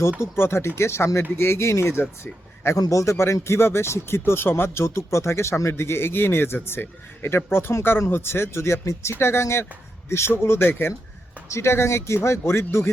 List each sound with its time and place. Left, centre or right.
0.2 s speech: left
2.7 s a man's voice: left
11.4 s speech: left